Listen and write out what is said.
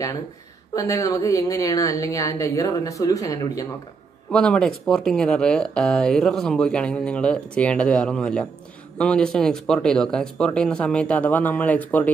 ആണ്. അപ്പോൾ എന്തായാലും നമുക്ക് എങ്ങനെയാണ് അല്ലെങ്കിൽ അതിന്റെ എററിന്റെ സൊല്യൂഷൻ കണ്ടുപിടിക്കാൻ നോക്കാം. അപ്പോൾ നമ്മുടെ എക്സ്പോർട്ടിങ് എറർ സംഭവിക്കുകയാണെങ്കിൽ നിങ്ങൾ ചെയ്യേണ്ടത് വേറൊന്നുമല്ല, നമ്മൾ ജസ്റ്റ് ഒന്ന് എക്സ്പോർട്ട് ചെയ്ത് നോക്കാം. എക്സ്പോർട്ട് ചെയ്യുന്ന സമയത്ത് അഥവാ നമ്മൾ എക്സ്പോർട്ട്